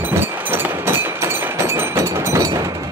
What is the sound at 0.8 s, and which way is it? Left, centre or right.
Train, right.